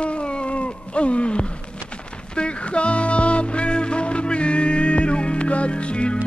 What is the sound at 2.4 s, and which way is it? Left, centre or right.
Music, left.